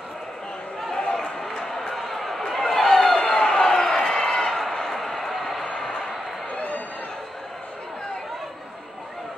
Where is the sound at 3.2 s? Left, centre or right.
Centre.